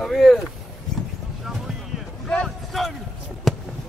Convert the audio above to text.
Jest!